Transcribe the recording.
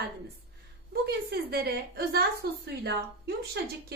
Geldiniz. Bugün sizlere özel sosuyla yumuşacık.